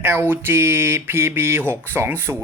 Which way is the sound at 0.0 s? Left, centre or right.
Right.